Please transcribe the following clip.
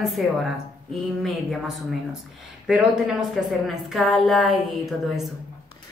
11 horas y media más o menos. Pero tenemos que hacer una escala y todo eso.